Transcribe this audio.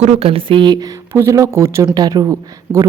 ముగ్గురు కలిసి పూజలో కూర్చుంటారు. గురు.